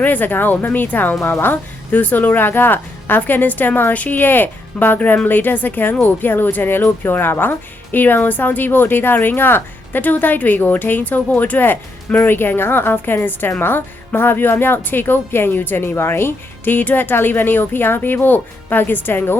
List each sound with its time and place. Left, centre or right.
0.0 s speech: left